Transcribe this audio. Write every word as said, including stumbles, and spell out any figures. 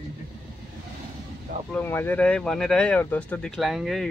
तो आप लोग मज़े रहे, बने रहे और दोस्तों दिखलाएंगे।